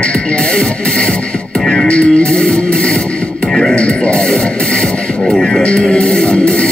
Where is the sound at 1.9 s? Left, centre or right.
Left.